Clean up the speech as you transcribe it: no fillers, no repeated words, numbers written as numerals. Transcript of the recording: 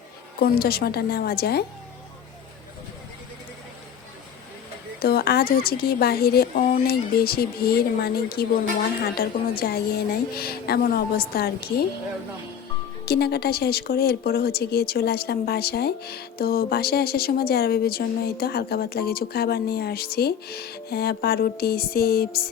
কোন চশমাটা নেওয়া যায়। তো আজ হচ্ছে কি বাহিরে অনেক বেশি ভিড়, মানে কি বলবো আর হাঁটার কোনো জায়গায় নাই, এমন অবস্থা আর কি। কেনাকাটা শেষ করে এরপরে হচ্ছে গিয়ে চলে আসলাম বাসায়। তো বাসায় আসার সময় যারা বেবির জন্য এই তো হালকা পাতলা কিছু খাবার নিয়ে আসছি, হ্যাঁ, পাউরুটি, চিপস।